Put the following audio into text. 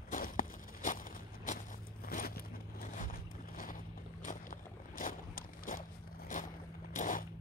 (no speech)